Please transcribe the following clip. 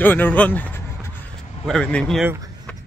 Doing a run, wearing the new.